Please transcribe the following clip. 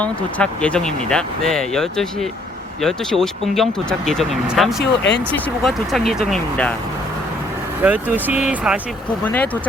도착 예정입니다. 네, 12시 50분경 도착 예정입니다. 잠시 후 N75가 도착 예정입니다. 12시 49분에 도착.